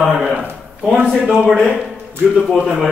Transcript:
गया। कौन से दो बड़े युद्धपोत हैं भाई?